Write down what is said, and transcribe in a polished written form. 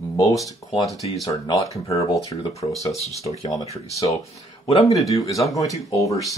Most quantities are not comparable through the process of stoichiometry. So what I'm going to do is I'm going to